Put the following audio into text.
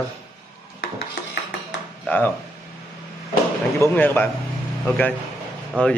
Đã không? Ăn với bún nha các bạn. Ok. Thôi.